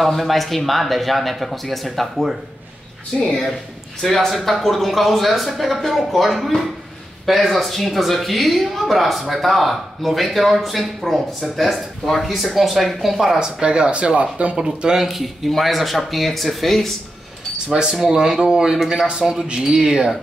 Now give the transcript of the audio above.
Tava mais queimada já, né? Pra conseguir acertar a cor. Sim, é. Você acertar a cor de um carro zero, você pega pelo código e pesa as tintas aqui e um abraço. Vai estar 99% pronto. Você testa. Então aqui você consegue comparar. Você pega, sei lá, a tampa do tanque e mais a chapinha que você fez. Você vai simulando a iluminação do dia.